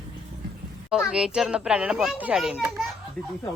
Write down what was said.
Gate തുറന്നപ്പോ രണ്ടെണ്ണം പുറത്ത് ചാടിയുണ്ട്.